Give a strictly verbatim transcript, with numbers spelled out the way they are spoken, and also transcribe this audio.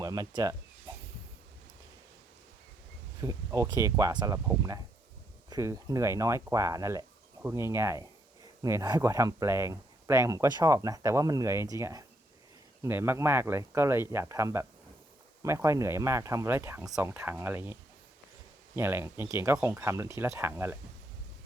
มือนมันจะ คือโอเคกว่าสำหรับผมนะ คือเหนื่อยน้อยกว่านั่นแหละ พูดง่ายๆ เหนื่อยน้อยกว่าทำแปลง แปลงผมก็ชอบนะ แต่ว่ามันเหนื่อยจริงๆอะ เหนื่อยมากๆเลย ก็เลยอยากทำแบบ ไม่ค่อยเหนื่อยมากทำไว้ถังสองถังอะไรอย่างงี้ อย่างไรอย่างเก่งก็คงทำทีละถังนั่นแหละ